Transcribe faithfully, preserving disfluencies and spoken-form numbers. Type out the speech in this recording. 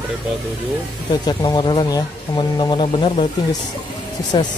Triple tujuh. Kita cek nomor heula ya. Nomor nomornya benar berarti geus sukses.